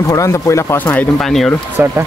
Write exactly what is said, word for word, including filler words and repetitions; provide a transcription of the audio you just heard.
फोड नि त पहिला फर्स्टमा खाइदिउँ पानीहरू सट्टा।